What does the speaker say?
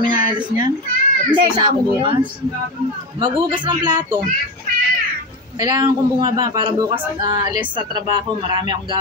Kami alis niyan. Hindi, sa amo mo yun. Bukas. Maghugas ng plato. Kailangan kong bumaba para bukas alis sa trabaho. Marami akong